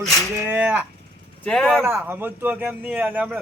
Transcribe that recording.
ધીરે. ચેમ? સમજતો કેમ નહીં? અને હમણાં.